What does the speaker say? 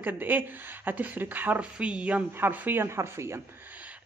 قد إيه هتفرق حرفيا حرفيا حرفيا.